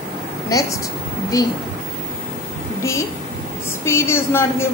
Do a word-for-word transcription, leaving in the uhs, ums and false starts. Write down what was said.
Next D. D, speed is not given.